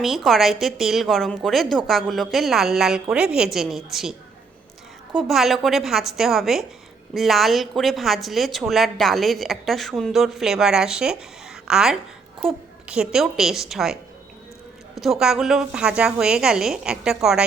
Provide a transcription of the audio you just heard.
আমি কড়াইতে তেল গরম করে ধোকাগুলোকে লাল লাল করে ভেজে নিচ্ছি। খুব ভালো করে ভাজতে হবে। লাল করে ভাজলে ছোলার ডালের একটা সুন্দর ফ্লেভার আসে আর খুব খেতেও টেস্ট হয়। ধোকাগুলো ভাজা হয়ে গেলে একটা কড়াই।